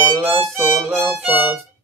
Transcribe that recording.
La, sol, la, fa.